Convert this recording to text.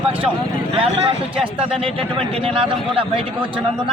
పక్షం ఏర్పాటు చేస్తుందనేటటువంటి నినాదం కూడా బయటకు వచ్చినందున.